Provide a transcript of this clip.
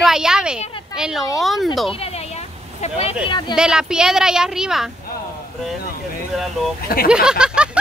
Allá ve, en lo hondo. Se puede tirar de la piedra allá arriba. No, hombre, ni que estuviera loco.